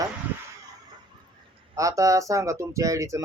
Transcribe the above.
आता सांगा तुमच्या आयडीचं.